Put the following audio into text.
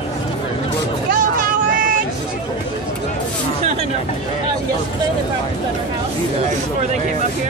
Go, Howard! No. Yesterday they practiced at our house before they came up here.